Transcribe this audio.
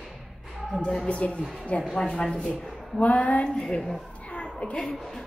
Jalan Miss Jenny. Jalan. One, one, two, three. One, three. Okay.